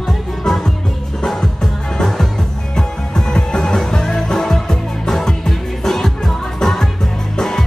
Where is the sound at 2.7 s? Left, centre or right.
Centre.